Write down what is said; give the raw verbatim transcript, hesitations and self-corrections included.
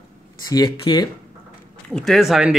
Si es que ustedes saben de